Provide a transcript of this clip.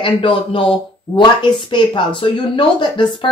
And don't know what is PayPal. So you know that this